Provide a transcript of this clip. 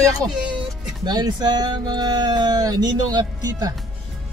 Ako. Dahil sa mga ninong at tita.